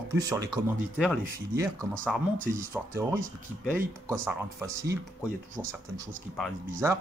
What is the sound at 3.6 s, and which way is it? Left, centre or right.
Speech, centre.